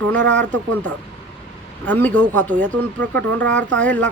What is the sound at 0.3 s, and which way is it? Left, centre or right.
Speech, right.